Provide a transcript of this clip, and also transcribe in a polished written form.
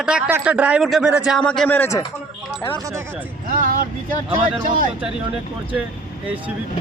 একটা ড্রাইভারকে মেরেছে, আমাকে মেরেছে। এবার দেখাচ্ছি। আমাদের অত্যাচারী অনেক করছে এই সিভিক।